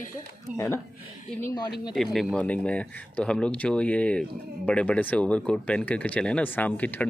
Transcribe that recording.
है ना, evening morning में। इवनिंग मॉर्निंग में तो हम लोग जो ये बड़े बड़े से ओवर कोट पहन करके चले ना, शाम की ठंड।